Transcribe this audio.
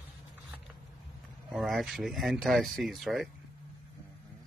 Or actually anti-seize, right?